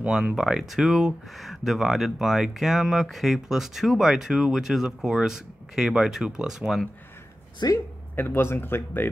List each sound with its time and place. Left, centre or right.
0.1 s speech: centre
8.2 s speech: left